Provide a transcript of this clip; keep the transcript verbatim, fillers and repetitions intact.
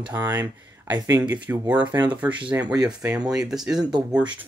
Time. I think if you were a fan of the first Shazam or you have family, this isn't the worst.